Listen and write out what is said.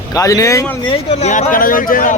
কাজ নেই, পেঁয়াজ কাটা চলছে।